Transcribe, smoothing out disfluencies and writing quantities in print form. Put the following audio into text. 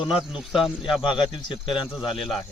अतोनात नुकसान या भागातील शेतकऱ्यांचं झालेलं आहे.